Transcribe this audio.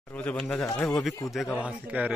वो जो बंदा जा रहा है वो अभी कूदेगा वहाँ से, कह रहे।